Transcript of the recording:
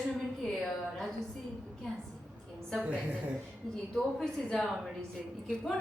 કે રાજુસિંહ ક્યાં છે? કે સરપ્રાઈઝ. ઈ કે તો ઓફિસે જવા મળી છે. ઈ કે કોણ?